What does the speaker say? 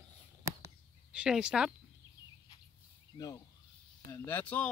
Should I stop? No. And that's all.